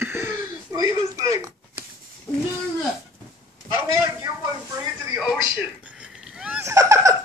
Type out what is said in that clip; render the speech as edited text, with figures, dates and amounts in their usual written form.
Look at this thing. I want to get one and bring it to the ocean.